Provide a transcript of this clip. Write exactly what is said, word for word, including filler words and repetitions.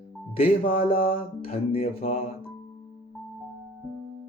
देवाला धन्यवाद.